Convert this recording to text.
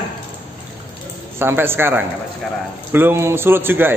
Sampai sekarang? Sampai sekarang. Belum surut juga ya?